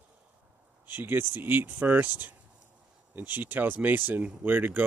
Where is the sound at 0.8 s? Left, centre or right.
Right.